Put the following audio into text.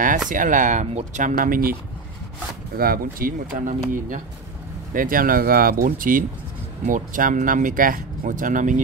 Giá sẽ là 150.000. G49 150.000 nhá. Lên cho em là G49 150k, 150.000.